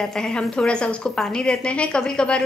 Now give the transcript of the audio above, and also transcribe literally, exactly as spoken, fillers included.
जाता है। हम थोड़ा सा उसको पानी देते हैं, कभी कभार।